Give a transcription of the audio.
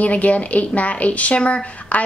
Again, 8 matte, 8 shimmer. I